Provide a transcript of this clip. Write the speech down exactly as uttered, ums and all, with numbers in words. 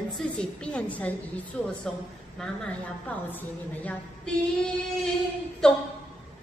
自己变成一座松，妈妈要抱起你们，要叮咚。